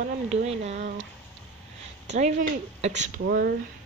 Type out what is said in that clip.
What I'm doing now? Did I even explore?